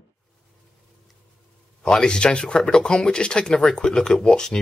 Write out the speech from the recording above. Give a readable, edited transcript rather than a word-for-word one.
Hi, this is James from Crackbird.com. We're just taking a very quick look at what's new